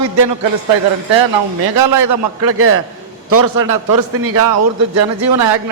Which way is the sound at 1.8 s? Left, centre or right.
Right.